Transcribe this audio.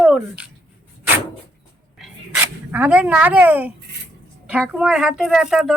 আরে না রে, ঠাকুমার হাতে ব্যথা।